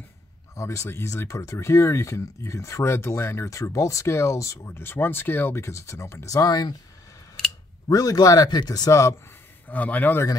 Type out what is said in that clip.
Obviously easily put it through here. You can thread the lanyard through both scales or just one scale because it's an open design. Really glad I picked this up. I know they're going to